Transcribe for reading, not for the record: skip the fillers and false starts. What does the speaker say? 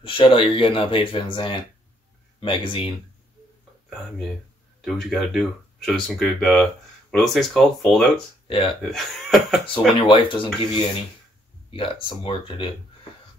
Shout out, you're getting a Paige VanZant magazine. I mean, do what you gotta do. I'm sure there's some good, what are those things called? Fold-outs? Yeah. So when your wife doesn't give you any, you got some work to do.